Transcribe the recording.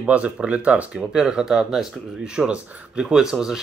Базы в Пролетарске. Во-первых, это одна из, еще раз, приходится возвращаться.